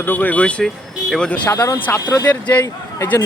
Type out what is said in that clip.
এগোইছি এবার। সাধারণ ছাত্রদের যেই এই যে।